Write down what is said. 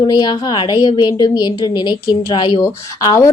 துணையாக அடைய வேண்டும் என்று நினைக்கின்றாயோ.